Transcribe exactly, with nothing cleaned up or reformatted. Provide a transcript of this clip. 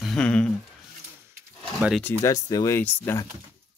But it is, that's the way it's done.